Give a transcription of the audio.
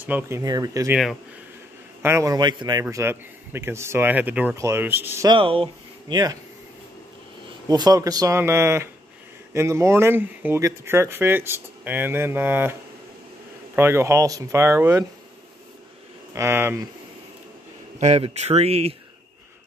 Smoking here because, you know, I don't want to wake the neighbors up, because so I had the door closed. So, yeah. We'll focus on in the morning. We'll get the truck fixed and then probably go haul some firewood. I have a tree.